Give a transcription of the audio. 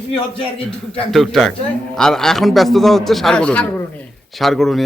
বিক্রি হচ্ছে আর কি টুকটাক। টুকটাক। আর এখন ব্যস্ততা হচ্ছে ষাঁড় গরু নিয়ে। ষাঁড় গরু নিয়ে। ষাঁড় গরু নিয়ে।